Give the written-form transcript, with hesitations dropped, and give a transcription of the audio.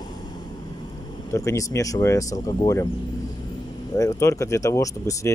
Только не смешивая с алкоголем. Только для того, чтобы слезть.